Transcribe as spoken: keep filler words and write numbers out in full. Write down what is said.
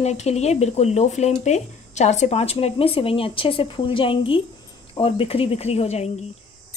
Minute के लिए बिल्कुल लो फ्लेम पे चार से पाँच मिनट में सेवइयाँ अच्छे से फूल जाएंगी और बिखरी बिखरी हो जाएंगी।